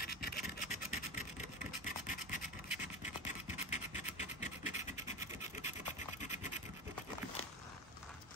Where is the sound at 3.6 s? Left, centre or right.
Centre.